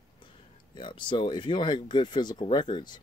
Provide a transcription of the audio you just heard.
Yeah. So if you don't have good physical records,